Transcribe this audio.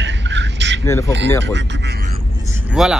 Nee na foofu neexul. Voilà.